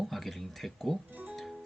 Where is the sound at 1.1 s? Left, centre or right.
Right.